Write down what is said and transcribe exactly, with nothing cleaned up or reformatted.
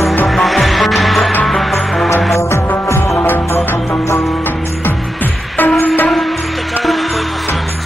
اتي چڑھ ونجو، کوئی مسئلہ نہیں۔